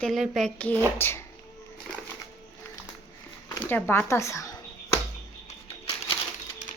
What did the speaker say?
তেলের প্যাকেট, এটা বাতাসা।